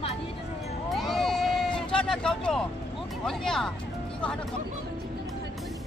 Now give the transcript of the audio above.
많이 해주세요. 네. 김치 하나 더 줘. 언니야, 이거 하나 더.